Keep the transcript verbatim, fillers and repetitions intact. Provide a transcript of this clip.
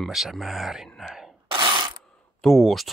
Määrin näin. Tuusta.